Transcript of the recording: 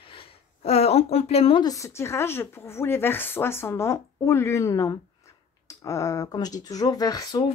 En complément de ce tirage pour vous les Verseaux ascendant ou lune. Comme je dis toujours, Verseau,